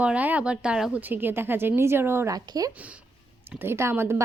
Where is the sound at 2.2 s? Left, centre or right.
Right.